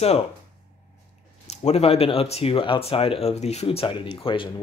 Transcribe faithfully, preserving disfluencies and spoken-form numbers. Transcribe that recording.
So, what have I been up to outside of the food side of the equation?